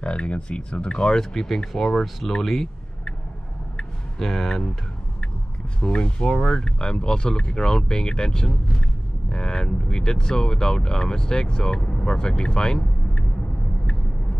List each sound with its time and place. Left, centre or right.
0.0 s speech: left
1.1 s speech: centre
2.2 s speech: centre
4.2 s speech: centre
5.8 s speech: left